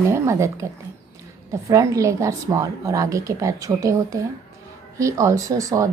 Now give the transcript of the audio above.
में मदद करते हैं। The front leg are small, और आगे के पैर छोटे होते हैं। He also saw.